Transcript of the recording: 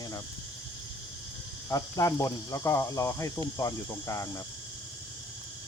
นะครับ ด้านบนแล้วก็รอให้ตุ้มตอนอยู่ตรงกลางนะครับ